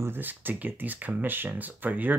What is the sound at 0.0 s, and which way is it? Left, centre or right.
Speech, right.